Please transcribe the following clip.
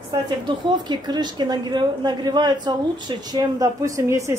Кстати, в духовке крышки нагреваются лучше, чем, допустим, если